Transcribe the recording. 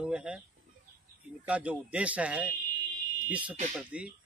हुए हैं। इनका जो उद्देश्य है विश्व के प्रति।